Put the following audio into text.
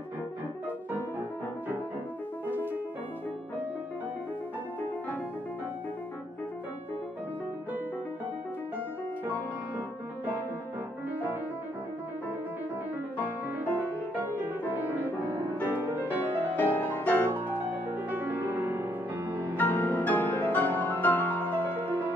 (no speech)